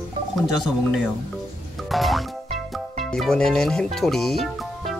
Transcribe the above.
혼자서 먹네요. 이번에는 햄토리.